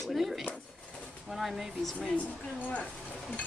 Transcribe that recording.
Moving. When I move his wing. It's not going to work.